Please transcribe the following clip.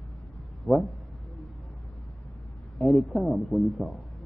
What? And he comes when you call.